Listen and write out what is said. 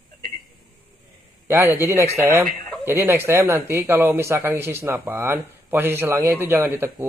Ya, jadi next time nanti kalau misalkan ngisi senapan, posisi selangnya itu jangan ditekuk.